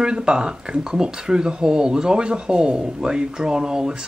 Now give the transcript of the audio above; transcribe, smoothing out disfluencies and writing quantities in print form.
Through the back and come up through the hole. There's always a hole where you've drawn all this